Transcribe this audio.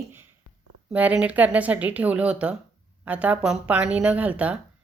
Marinate करण्यासाठी ठेवलं होतं. आता आपण पाणी न घालता.